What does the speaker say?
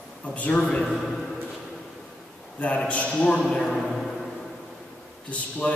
Observing that extraordinary display.